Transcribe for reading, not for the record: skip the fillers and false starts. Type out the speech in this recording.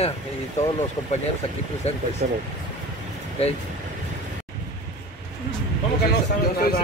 Y todos los compañeros aquí presentes. Okay. ¿Cómo que no saben nada?